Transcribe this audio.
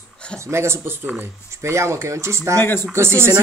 Mega suppostone. Speriamo che non ci sta. Mega suppostone. Così se non